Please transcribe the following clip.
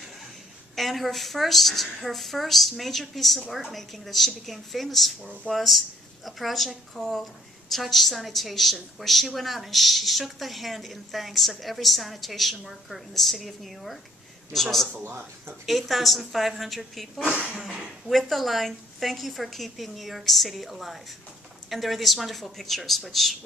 And her first major piece of art making that she became famous for was a project called Touch Sanitation, where she went out and she shook the hand in thanks of every sanitation worker in the city of New York, which was That's a lot. 8,500 people, with the line, "Thank you for keeping New York City alive." And there are these wonderful pictures, which